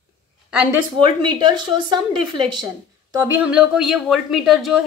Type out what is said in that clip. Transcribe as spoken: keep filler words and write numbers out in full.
And this voltmeter shows some deflection. तो अभी हम लोग को ये वोल्ट मीटर जो।